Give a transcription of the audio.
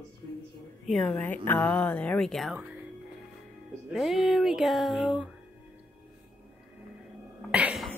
You all right? Oh, there we go. There we go.